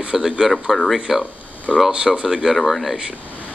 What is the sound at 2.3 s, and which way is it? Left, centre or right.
Speech, centre.